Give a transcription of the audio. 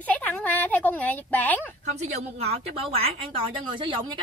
Sấy thăng hoa theo công nghệ Nhật Bản. Không sử dụng bột ngọt, chất bảo quản, an toàn cho người sử dụng nha các.